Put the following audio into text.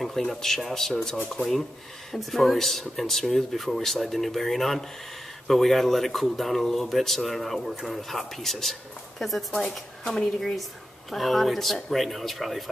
And clean up the shaft so it's all clean and smooth before we slide the new bearing on. But we got to let it cool down a little bit so they're not working on with hot pieces. Because it's like how many degrees? How hot is it? Right now it's probably